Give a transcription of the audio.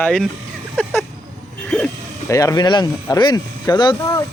Kay Arvin na lang. Arvin, shout out.